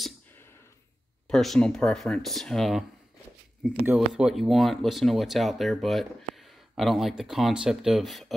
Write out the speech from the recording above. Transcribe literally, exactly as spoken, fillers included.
Personal preference. Uh, you can go with what you want, listen to what's out there, but I don't like the concept of,